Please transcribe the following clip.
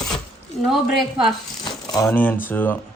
No breakfast. Onions.